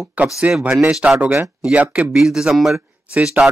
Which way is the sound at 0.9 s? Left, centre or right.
Centre.